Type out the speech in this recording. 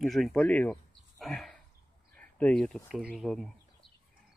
И Жень, полей его. Да и этот тоже заодно.